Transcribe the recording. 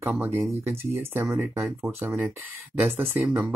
come again. You can see here 789478. That's the same number.